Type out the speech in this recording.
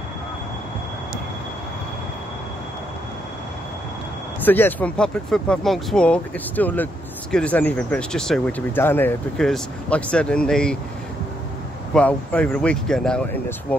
So yes, from public footpath Monk's Walk, it still looks as good as anything, but it's just so weird to be down here because, like I said in the, well, over the week ago now in this